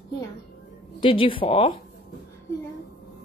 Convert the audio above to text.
No. Did you fall? No.